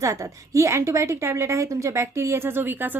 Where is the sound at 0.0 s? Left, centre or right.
Right.